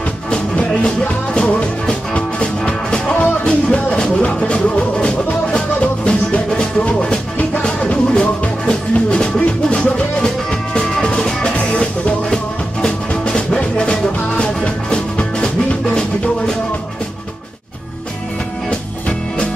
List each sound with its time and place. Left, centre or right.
0.3 s music: left
18.7 s music: left